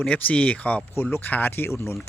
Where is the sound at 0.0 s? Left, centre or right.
Left.